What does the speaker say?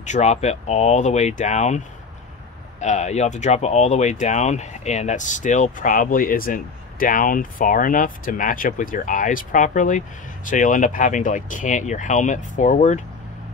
Drop it all the way down. You'll have to drop it all the way down, and that still probably isn't down far enough to match up with your eyes properly. So you'll end up having to like cant your helmet forward.